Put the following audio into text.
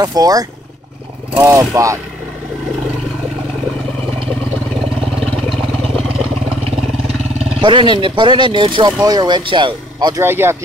A 4? Oh, fuck. Put it in neutral, pull your winch out. I'll drag you up.